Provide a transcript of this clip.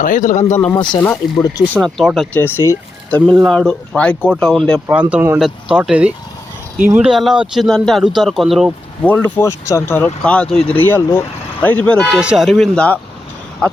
రైతులకంతా నమస్తేనా. ఇప్పుడు చూసిన తోట వచ్చేసి తమిళనాడు రాయకోట ఉండే ప్రాంతంలో ఉండే తోట ఇది. ఈ వీడియో ఎలా వచ్చిందంటే అడుగుతారు కొందరు, ఓల్డ్ పోస్ట్స్ అంటారు. కాదు, ఇది రియల్. రైతు పేరు వచ్చేసి అరవింద.